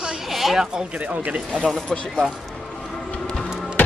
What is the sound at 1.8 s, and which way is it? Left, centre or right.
Speech, centre.